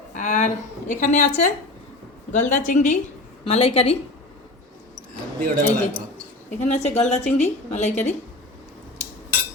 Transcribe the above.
আর এখানে আছে গলদা চিংড়ি মালাইকারি। এই যে এখানে আছে গলদা চিংড়ি মালাইকারি।